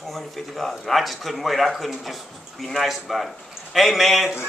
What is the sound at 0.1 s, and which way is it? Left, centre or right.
A man's voice, centre.